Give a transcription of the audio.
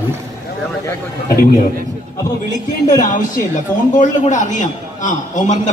അടിപൊളിയാവട്ടെ. അപ്പൊ വിളിക്കേണ്ട ഒരു ആവശ്യമില്ല, ഫോൺ കോളിൽ കൂടെ അറിയാം ആ ഒമറിന്റെ.